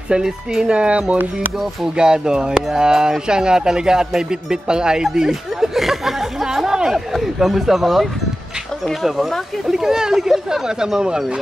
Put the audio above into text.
Celestina Mondigo Fugado. Ayan, siya nga talaga at may bit-bit pang ID. Kamusta po? Kamusta po? Bakit Halika nga, halika. Sama mo kami.